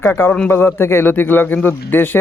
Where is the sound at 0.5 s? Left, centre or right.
Left.